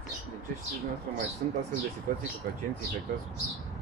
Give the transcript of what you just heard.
Din ce știți dumneavoastră, mai sunt astfel de situații cu pacienți infectați?